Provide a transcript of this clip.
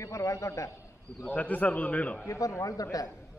Keeper వాళ్ళ తొట్ట. ఇప్పుడు Satish sir నేను కీపర్ వాళ్ళ తొట్ట.